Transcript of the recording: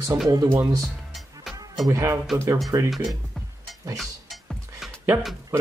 Some older ones that we have, but they're pretty good. Nice. Yep, but